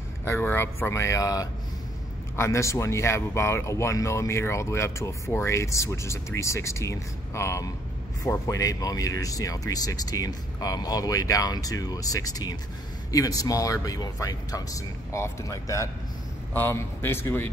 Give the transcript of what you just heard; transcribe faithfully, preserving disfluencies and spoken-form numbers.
Everywhere up from a, uh, on this one you have about a one millimeter all the way up to a four eighths, which is a three sixteenth, um, four point eight millimeters, you know, three sixteenth, um, all the way down to a sixteenth. Even smaller, but you won't find tungsten often like that. Um, basically what you